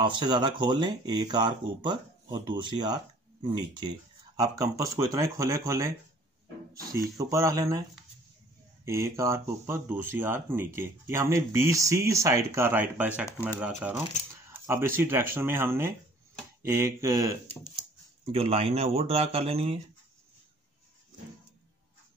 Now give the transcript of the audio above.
Half से ज़्यादा खोल लें, एक आर्क ऊपर और दूसरी आर्क नीचे। आप कंपास को इतना ही खोले खोले सी के ऊपर रख लेना है, एक आर्क ऊपर दूसरी आर्क नीचे। ये हमने BC side का राइट बाइसेक्टर में ड्रा कर रहा हूँ। अब इसी डायरेक्शन में हमने एक जो लाइन है वो ड्रा कर लेनी है।